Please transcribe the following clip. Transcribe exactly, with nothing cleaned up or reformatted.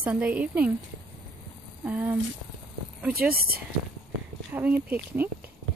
Sunday evening. Um, we're just having a picnic.